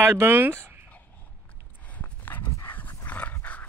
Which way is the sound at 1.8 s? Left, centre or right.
Left.